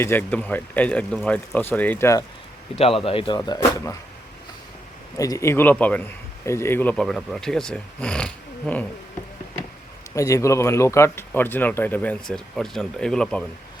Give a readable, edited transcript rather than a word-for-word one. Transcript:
এই যে একদম হোয়াইট, এই যে একদম হোয়াইট, ও সরি, এটা এটা আলাদা, এটা আলাদা, এটা না। এই যে এগুলো পাবেন, এই যে এগুলো পাবেন আপনারা, ঠিক আছে। এই যে এগুলো পাবেন, লো কাট অরিজিনালটা, এটা বেঞ্চের অরিজিনালটা, এগুলো পাবেন।